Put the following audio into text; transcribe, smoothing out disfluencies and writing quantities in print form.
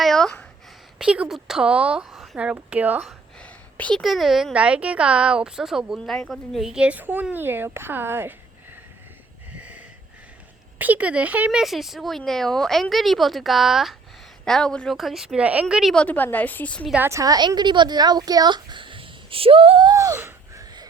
피그부터 날아볼게요. 피그는 날개가 없어서 못 날거든요. 이게 손이에요, 팔. 피그는 헬멧을 쓰고 있네요. 앵그리버드가 날아보도록 하겠습니다. 앵그리버드만 날 수 있습니다. 자, 앵그리버드 날아볼게요. 슈!